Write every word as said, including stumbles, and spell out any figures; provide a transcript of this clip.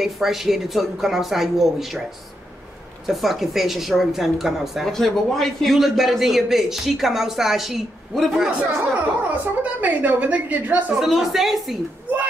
Fresh head to toe. You come outside, you always dress. It's a fucking fashion show every time you come outside. I'm saying, but why you can't? You look better than your bitch. She come outside, she. What if you hold on, hold on, hold on. So what that mean though? If a nigga get dressed all the It's a little time. sassy. What?